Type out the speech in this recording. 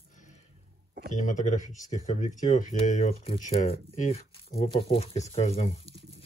кинематографических объективов я ее отключаю. И в упаковке с каждым